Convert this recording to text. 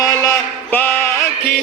পাখি।